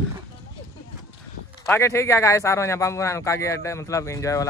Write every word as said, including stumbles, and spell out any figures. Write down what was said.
बाकी ठीक है गाइस, आरो ᱧᱟᱯᱟᱢ ᱵᱚᱱᱟ ᱱᱚᱝᱠᱟ ᱜᱮ मतलब एंजॉय वाला।